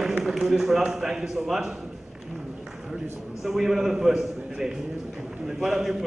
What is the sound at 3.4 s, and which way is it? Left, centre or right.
A man's voice, centre.